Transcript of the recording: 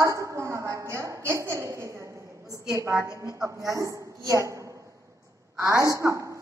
अर्थपूर्ण वाक्य कैसे लिखे जाते हैं उसके बारे में अभ्यास किया था। आज हम।